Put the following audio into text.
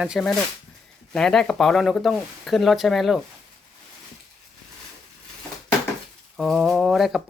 ใช่ไหมลูก ไหนได้กระเป๋าแล้วหนูก็ต้องขึ้นรถใช่ไหมลูก โอ้ได้กระเป๋า